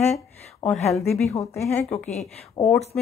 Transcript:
हैं और हेल्दी भी होते हैं, क्योंकि ओट्स में।